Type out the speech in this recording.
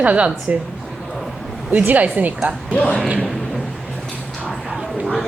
자주 않지. 의지가 있으니까.